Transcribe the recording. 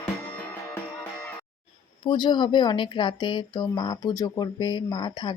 পুজো হবে অনেক রাতে, তো মা পুজো করবে, মা থাকবে।